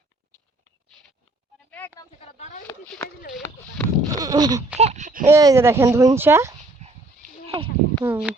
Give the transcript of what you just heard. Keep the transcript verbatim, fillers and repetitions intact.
এই যে দেখেন ধইনসা। হুম।